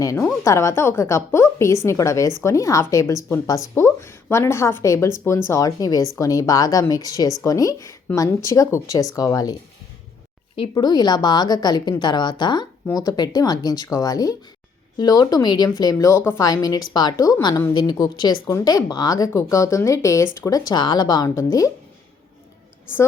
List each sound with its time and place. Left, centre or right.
0.0 s a woman's voice: centre